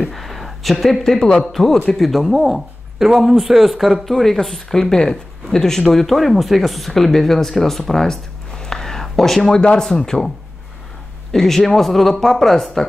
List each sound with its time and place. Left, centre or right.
0.0 s a sound: centre
1.4 s speech: centre
9.6 s speech: centre
11.3 s speech: centre